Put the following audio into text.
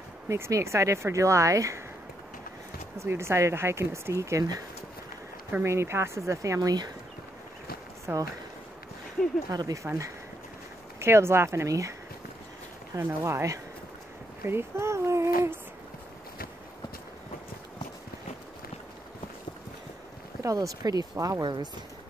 Makes me excited for July, because we've decided to hike into Stehekin for Maney Pass as a family. So that'll be fun. Caleb's laughing at me. I don't know why. Pretty flowers. Look at all those pretty flowers.